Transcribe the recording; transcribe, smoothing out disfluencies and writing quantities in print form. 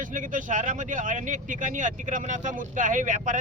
प्रश्न घेतो. शहरामध्ये अनेक ठिकाणी अतिक्रमणाचा मुद्दा आहे, व्यापाऱ्यांचा.